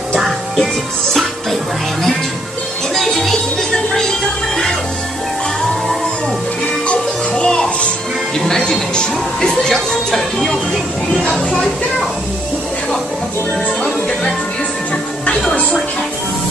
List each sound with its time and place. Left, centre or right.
2.9 s music: centre
6.9 s music: centre
8.4 s speech: centre
10.4 s a sound: centre